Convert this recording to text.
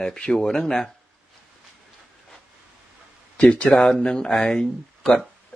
ព្យួរហ្នឹងណា ជាច្រើននឹងឯងគាត់។